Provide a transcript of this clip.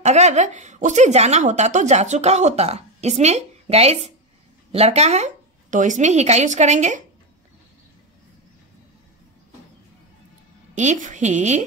अगर उसे जाना होता तो जा चुका होता। इसमें गाइस लड़का है तो इसमें ही का यूज करेंगे। If he